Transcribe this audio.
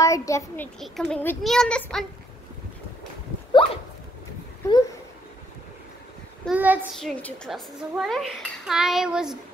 Are definitely coming with me on this one. Ooh. Ooh. Let's drink 2 glasses of water. I was